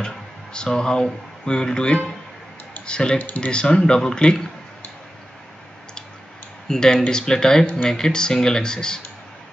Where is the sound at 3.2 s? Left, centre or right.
Left.